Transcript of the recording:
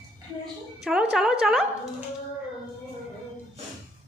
চালাও চালাও চালাও।